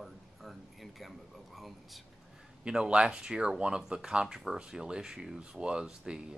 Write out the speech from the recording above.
Hard-earned income of Oklahomans. You know, last year, one of the controversial issues was the